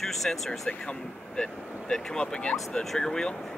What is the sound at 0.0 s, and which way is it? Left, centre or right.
Speech, centre.